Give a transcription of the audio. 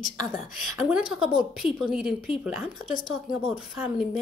Other. And when I talk about people needing people, I'm not just talking about family